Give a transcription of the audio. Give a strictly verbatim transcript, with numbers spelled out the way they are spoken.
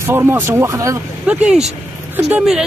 Formation واخد ما كاينش، خدامين.